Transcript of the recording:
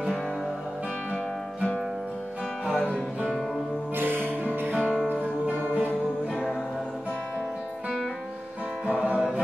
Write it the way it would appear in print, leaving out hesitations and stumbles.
Hallelujah.